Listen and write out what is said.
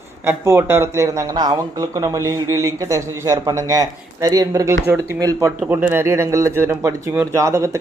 நட்பு வட்டாரத்தில் இருந்தாங்கன்னா அவங்களுக்கும் நம்ம வீடியோ லிங்கை தயவு செஞ்சு ஷேர் பண்ணுங்கள். நிறைய நண்பர்கள் ஜோதிடத்து மேல் பற்றுக்கொண்டு நிறைய இடங்களில் ஜோதிடம் படிச்சு ஒரு ஜாதகத்தை.